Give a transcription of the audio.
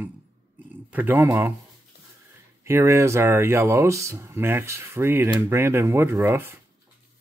Perdomo. Here is our yellows, Max Fried and Brandon Woodruff.